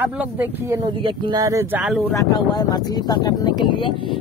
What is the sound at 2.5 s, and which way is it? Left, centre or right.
Speech, left.